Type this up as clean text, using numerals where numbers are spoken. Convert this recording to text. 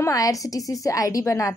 हम IRCTC से ID बनाते।